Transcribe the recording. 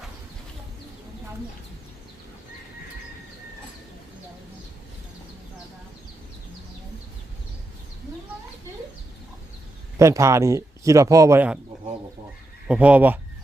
แป้นผ้านี่คิดว่าพอบ่ อ้ายอาจ บ่พอ บ่พอ บ่พอบ่